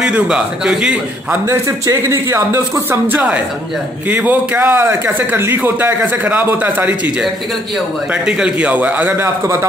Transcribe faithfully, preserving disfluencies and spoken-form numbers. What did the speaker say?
भी दूंगा, क्योंकि हमने सिर्फ चेक नहीं किया, हमने उसको समझा है समझा है कि वो क्या कैसे लीक होता है, कैसे खराब होता है, सारी चीजें प्रैक्टिकल किया हुआ है, प्रैक्टिकल किया हुआ है। अगर मैं आपको बताऊं।